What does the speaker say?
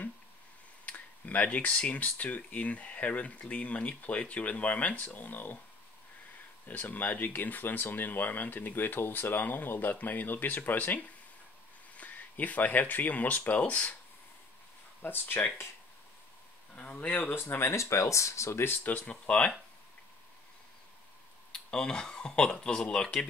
Magic seems to inherently manipulate your environment. Oh no. There's a magic influence on the environment in the Great Hall of Zelano. Well, that may not be surprising. If I have 3 or more spells, let's check. Leo doesn't have any spells, so this doesn't apply. Oh no, that was lucky.